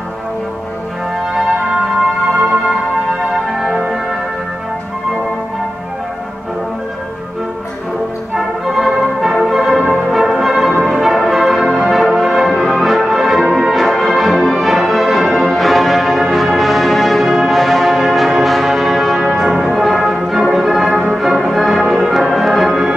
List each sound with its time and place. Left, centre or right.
8.4 s music: centre